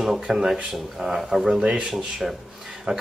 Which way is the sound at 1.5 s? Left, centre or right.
Centre.